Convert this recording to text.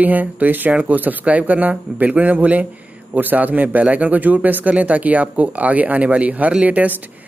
हैं तो इस चैनल को सब्सक्राइब करना बिल्कुल ना भूलें और साथ में बेल आइकन को जरूर प्रेस कर लें ताकि आपको आगे आने वाली हर लेटेस्ट।